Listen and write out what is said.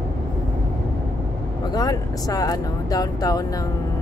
Sa ano, downtown ng